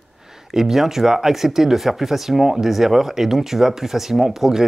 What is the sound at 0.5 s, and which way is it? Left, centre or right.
Speech, centre.